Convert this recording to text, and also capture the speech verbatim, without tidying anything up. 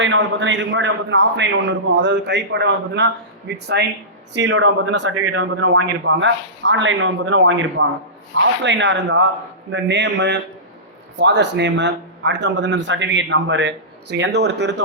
வந்து பார்த்தீங்கன்னா இதுக்கு முன்னாடி வந்து பார்த்தீங்கன்னா ஆஃப்லைன் ஒன்று இருக்கும். அதாவது கைப்பட வந்து பார்த்தீங்கன்னா வித் சைன் சீலோட வந்து பார்த்தீங்கன்னா சர்டிஃபிகேட் வந்து பார்த்தீங்கன்னா வாங்கியிருப்பாங்க. ஆன்லைன் வந்து பார்த்தீங்கன்னா வாங்கியிருப்பாங்க. ஆஃப்லைனாக இருந்தால் இந்த name, fathers name, அடுத்து வந்து பார்த்தீங்கன்னா இந்த certificate number, so எந்த ஒரு திருத்தம்.